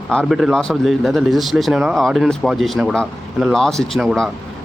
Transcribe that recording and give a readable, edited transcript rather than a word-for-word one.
Arbitrary loss of లేదా legislation ఏమైనా ordinance pass చేసినా కూడా, ఏమైనా లాస్ ఇచ్చినా కూడా.